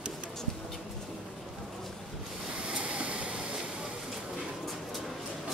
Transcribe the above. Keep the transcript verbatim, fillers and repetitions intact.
(no speech)